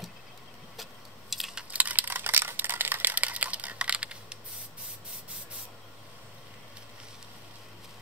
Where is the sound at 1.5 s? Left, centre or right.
Centre.